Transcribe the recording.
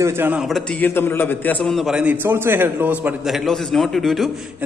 വെച്ചാണ് അവിടെ TL തമ്മിലുള്ള വ്യത്യാസം എന്ന് പറയുന്നത്. It's also head loss, but the head loss is not due to.